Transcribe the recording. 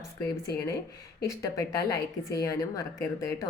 Subscribe ചെയ്യണേ. ഇഷ്ടപ്പെട്ടാൽ like ചെയ്യാനും മറക്കരുത് കേട്ടോ.